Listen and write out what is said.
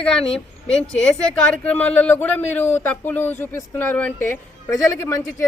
కానీ మేము చేసే కార్యక్రమాలలో కూడా మీరు తప్పులు చూపిస్తున్నారు అంటే ప్రజలకి మంచి.